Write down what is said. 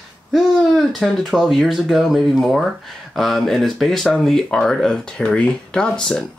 10 to 12 years ago, maybe more, and is based on the art of Terry Dodson.